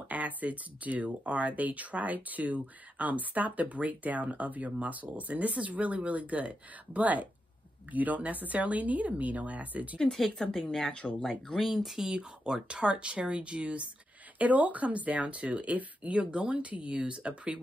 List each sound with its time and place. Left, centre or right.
0.1 s speech: right
10.9 s speech: centre
11.6 s speech: centre; by 17.6 s right